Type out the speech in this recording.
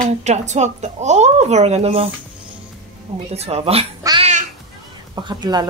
Ṭah chhuak ta over kan awm a, a mut a chhuah vang pakhat la.